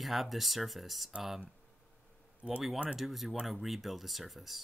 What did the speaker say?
Have this surface. What we want to do is we want to rebuild the surface.